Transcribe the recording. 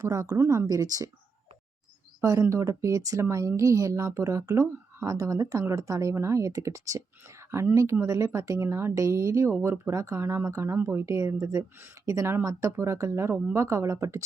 புறாக்களும் நம்பிருச்சு. பருந்தோட பேச்சில் மயங்கி எல்லா புறாக்களும் அதை வந்து தங்களோட தலைவனாக ஏற்றுக்கிட்டுச்சு. அன்னைக்கு முதல்ல பார்த்தீங்கன்னா டெய்லி ஒவ்வொரு புறா காணாமல் காணாமல் போயிட்டே இருந்தது. இதனால் மற்ற புறாக்கள்லாம் ரொம்ப கவலைப்பட்டுச்சு.